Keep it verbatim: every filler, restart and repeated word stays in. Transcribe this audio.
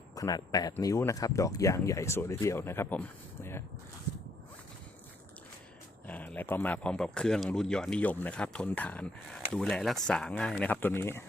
ขนาด แปด นิ้วนะครับ ดอกยางใหญ่สวยเลยทีเดียวนะครับผมนะฮะ อ่าแล้วก็มาพร้อมกับเครื่องรุ่นยอดนิยมนะครับ ทนทานดูแลรักษาง่ายนะครับตัวนี้